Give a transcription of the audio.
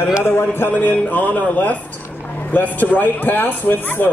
Another one coming in on our left. Left to right pass with Slurp.